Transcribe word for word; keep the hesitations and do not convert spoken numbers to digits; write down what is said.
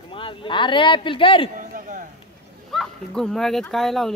अरे अपील कर. घुमागत काय लावलं?